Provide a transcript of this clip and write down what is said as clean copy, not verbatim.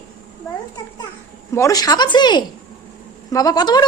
বড় সাপ আছে? বাবা কত বড়?